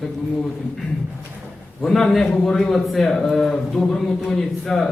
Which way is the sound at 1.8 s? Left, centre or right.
Centre.